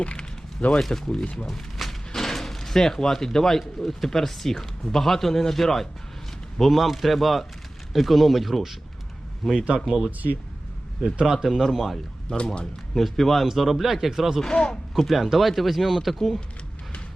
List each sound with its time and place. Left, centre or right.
0.0 s a sound: left
0.8 s a man's voice: centre
1.4 s a sound: centre
3.6 s a man's voice: centre
9.6 s speech: centre
11.2 s speech: centre
11.4 s a man's voice: centre
14.4 s speech: centre
14.9 s a man's voice: centre